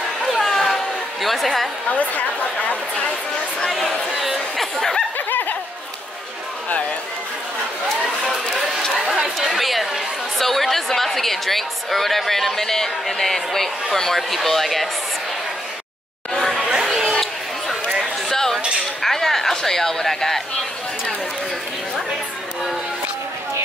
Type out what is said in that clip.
Hello. Do you want to say hi? I was half off appetizers. Hi, YouTube. All right. But yeah, so we're just about to get drinks or whatever in a minute and then wait for more people, I guess. So I'll show y'all what I got.